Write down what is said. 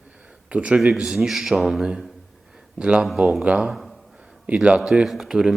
To człowiek zniszczony dla Boga i dla tych, którym